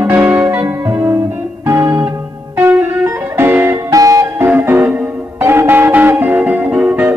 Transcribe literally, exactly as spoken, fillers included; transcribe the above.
(no speech)